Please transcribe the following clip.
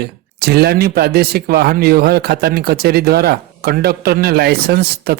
જિલ્લાની પ્રાદેશિક વાહન વ્યવહાર ખાતાની કચેરી દ્વારા કંડક્ટરને લાયસન્સ.